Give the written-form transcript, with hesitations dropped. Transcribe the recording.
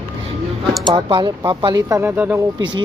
Papalitan na daw ng opisina.